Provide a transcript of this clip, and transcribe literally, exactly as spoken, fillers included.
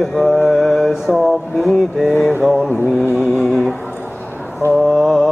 Resempli des ennuis.